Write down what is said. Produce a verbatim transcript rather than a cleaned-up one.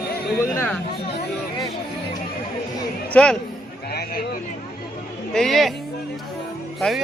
चल, ए ये.